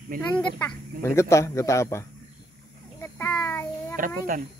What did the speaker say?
Main getah. Main getah, getah apa? Getah yang Keraputan.